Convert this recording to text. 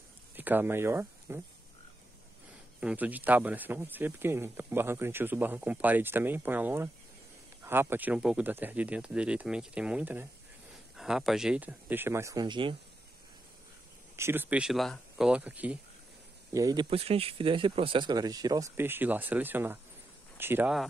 Ficar maior, né? Não precisa de tábua, né? Senão seria pequenininho. Então o barranco, a gente usa o barranco como parede também, põe a lona. Rapa, tira um pouco da terra de dentro dele aí também, que tem muita, né? Rapa, ajeita, deixa mais fundinho. Tira os peixes lá, coloca aqui. E aí depois que a gente fizer esse processo, galera, de tirar os peixes de lá, selecionar, tirar.